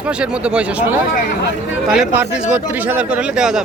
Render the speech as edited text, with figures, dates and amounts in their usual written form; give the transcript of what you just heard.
মাসের মধ্যে বয়স আসবে না? তাহলে পার পিস 32,000 করে হলে দেওয়া যাবে।